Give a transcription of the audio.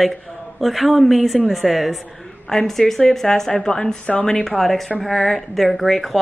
Like, look how amazing this is. I'm seriously obsessed. I've bought so many products from her. They're great quality.